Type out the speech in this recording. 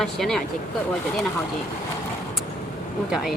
Siab ne ces koj ua cov dej no haus ces ua cov.